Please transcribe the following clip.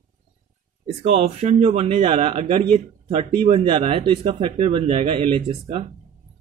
इसका ऑप्शन जो बनने जा रहा है, अगर ये 30 बन जा रहा है तो इसका फैक्टर बन जाएगा LHS का।